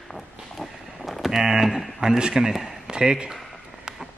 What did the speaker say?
And I'm just going to take